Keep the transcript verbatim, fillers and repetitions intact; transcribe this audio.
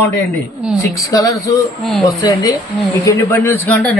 ఉంటాయండి. Six colours వస్తాయండి. మీకు ఎన్ని బండిల్స్ కంటే.